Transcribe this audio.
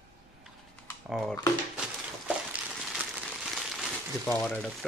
और ये power adapter.